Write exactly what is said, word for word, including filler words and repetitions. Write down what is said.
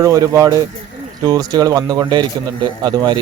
ഒരുപാട് ടൂറിസ്റ്റുകൾ വന്നുകൊണ്ടേയിരിക്കുന്നുണ്ട്. അതുമാതിരി.